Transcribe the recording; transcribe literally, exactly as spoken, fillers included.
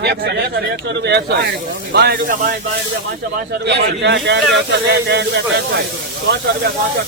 એકસો એકસો રૂપિયા એકસો બાય રૂપિયા બાય બાય રૂપિયા પાંચસો પાંચસો રૂપિયા પાંચ ચાર ચાર રૂપિયા એકસો ચાર ચાર રૂપિયા ત્રણસો પાંચસો રૂપિયા પાંચસો.